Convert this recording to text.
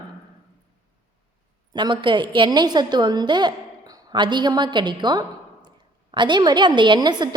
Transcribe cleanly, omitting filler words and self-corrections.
நமக்கு எண்ணெய் சத்து வந்து அதிகமாக கிடைக்கும். அதே மாதிரி அந்த எண்ணெய் சத்து.